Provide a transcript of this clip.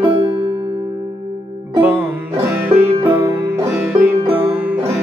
Bum diddy bum diddy bum.